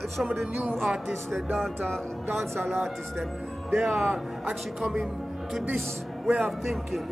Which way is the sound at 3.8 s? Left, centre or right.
Centre.